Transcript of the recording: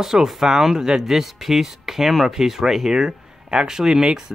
Also found that this piece, camera piece right here, actually makes